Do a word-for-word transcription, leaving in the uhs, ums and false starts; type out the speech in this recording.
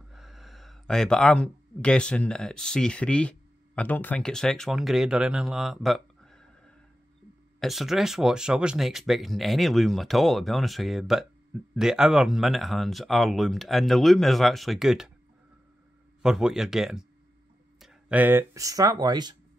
Uh, but I'm guessing it's C three. I don't think it's X one grade or anything like that, but it's a dress watch, so I wasn't expecting any lume at all, to be honest with you. But the hour and minute hands are lumed, and the lume is actually good for what you're getting. Uh, strap wise,